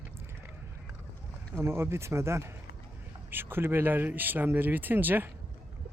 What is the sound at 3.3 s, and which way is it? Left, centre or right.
Speech, right.